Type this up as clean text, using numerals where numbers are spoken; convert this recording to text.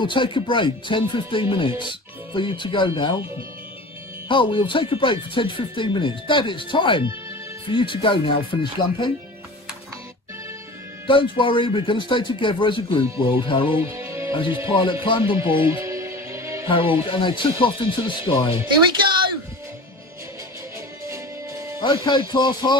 We'll take a break, 10-15 minutes for you to go now. Oh, we'll take a break for 10 to 15 minutes. Dad, it's time for you to go now, finished Lumpy. Don't worry, we're going to stay together as a group, whirled Harold, as his pilot climbed on board Harold and they took off into the sky. Here we go! Okay, class,